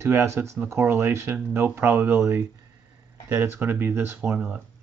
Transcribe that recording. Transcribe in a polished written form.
Two assets in the correlation, no probability that it's going to be this formula.